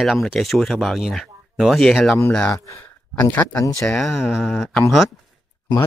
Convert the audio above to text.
25 là chạy xuôi theo bờ như nè, nửa dây 25 là anh khách anh sẽ âm hết.